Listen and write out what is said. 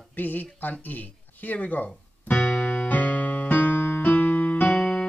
B and E. Here we go.